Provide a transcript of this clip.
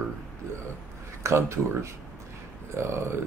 contours.